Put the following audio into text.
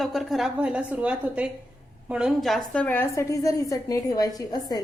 लवकर खराब व्हायला सुरुवात होते, म्हणून जास्त वेळासाठी जर ही चटणी ठेवायची असेल.